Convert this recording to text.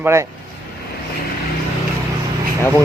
ບໍ່ໄດ້. เดี๋ยวพรุ่ง